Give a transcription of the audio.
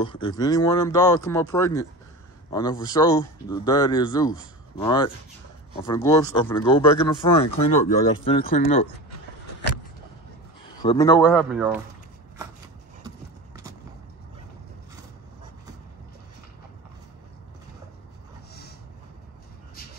If any one of them dogs come up pregnant, I know for sure the daddy is Zeus. All right. I'm finna go up, I'm finna go back in the front and clean up. Y'all gotta finish cleaning up. Let me know what happened, y'all.